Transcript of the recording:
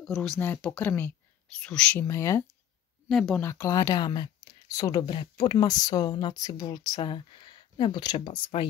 Různé pokrmy. Sušíme je nebo nakládáme. Jsou dobré pod maso, na cibulce nebo třeba s vajíčkem.